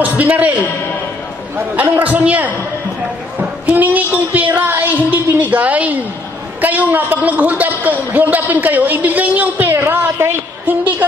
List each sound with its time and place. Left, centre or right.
0.0 s a man's voice: right
1.8 s a man's voice: right
10.7 s a sound: right